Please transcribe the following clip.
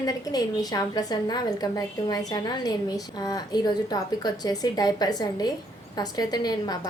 అందరికీ నేను మీ Shyam Prasanna. Welcome back to my channel. నేను మీ ఈరోజు టాపిక్ వచ్చేసి డైపర్స్ అండి. ఫస్ట్ అయితే నేను మా